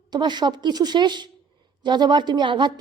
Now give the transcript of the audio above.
তোমার সব কিছু শেষ। যতবার তুমি আঘাত।